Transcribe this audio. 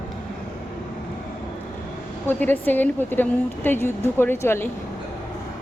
প্রতিটা সেকেন্ড, প্রতিটা মুহূর্তে যুদ্ধ করে চলে।